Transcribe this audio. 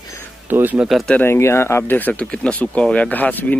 तो इसमें करते रहेंगे। आप देख सकते हो कितना सूखा हो गया, घास भी।